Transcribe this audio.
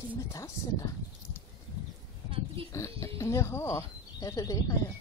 Med tassen då? Han dricker ju. Jaha, är det det han gör?